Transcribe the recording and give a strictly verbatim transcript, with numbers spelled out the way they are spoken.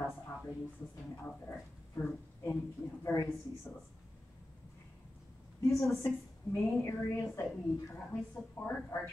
Operating system out there for in you know, various uses. These are the six main areas that we currently support. Our